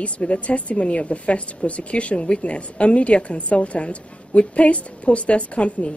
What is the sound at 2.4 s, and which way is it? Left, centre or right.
A woman's voice, left.